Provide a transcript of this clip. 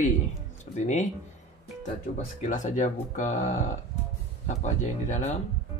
Seperti ini. Kita coba sekilas saja buka apa aja yang di dalam.